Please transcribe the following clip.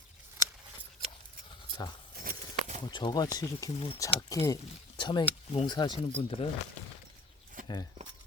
자, 뭐 저같이 이렇게 뭐 작게 참외 농사하시는 분들은, 예,